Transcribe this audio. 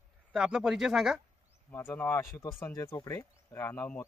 तर आपला परिचय सांगा. माझं नाव आशुतोष संजय चोपडे, राहणार.